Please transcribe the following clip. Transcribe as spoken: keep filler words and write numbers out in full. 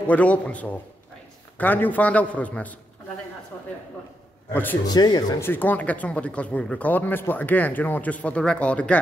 We're open, so. Right. Can you find out for us, miss? Well, I think that's what they're... What Well, she, she is, and she's going to get somebody because we're recording, miss, but again, you know, just for the record again.